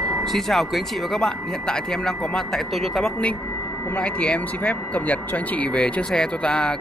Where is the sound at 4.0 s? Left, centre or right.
Left.